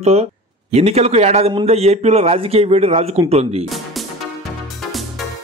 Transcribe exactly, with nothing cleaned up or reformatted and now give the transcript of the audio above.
ఎన్నికలకు ఏడాది ముందే ఏపీలో రాజకీయ వేడి రాజుకుంటోంది.